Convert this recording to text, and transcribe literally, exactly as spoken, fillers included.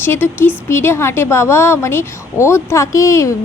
সে তো কি স্পিডে হাঁটে বাবা, মানে ও থাকে।